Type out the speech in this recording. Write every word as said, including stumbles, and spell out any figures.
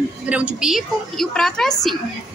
Grão de bico e o prato é assim.